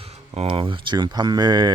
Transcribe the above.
지금 판매.